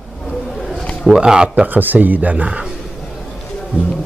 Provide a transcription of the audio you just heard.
Wa ataqa sayidana.